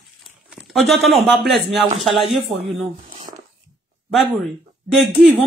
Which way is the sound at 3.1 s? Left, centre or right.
Centre.